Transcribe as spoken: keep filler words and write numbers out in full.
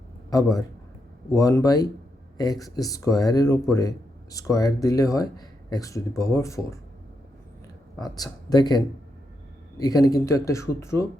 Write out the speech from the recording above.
আবার one by x স্কোয়ারের ওপরে স্কোয়ার দিলে হয় x to the power four। আচ্ছা, দেখেন, এখানে কিন্তু একটা সূত্র।